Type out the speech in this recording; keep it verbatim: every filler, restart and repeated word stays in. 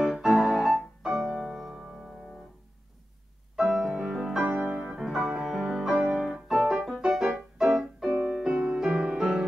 (no speech)